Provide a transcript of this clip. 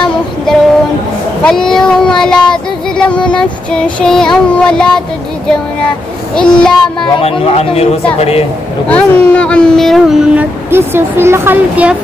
محضرون۔ فاليوم لا تظلم نفس شيئا ولا تجزون إلا ما ومن نعمره سے پڑھیے۔ ومن نعمره ننكسه في الخلق۔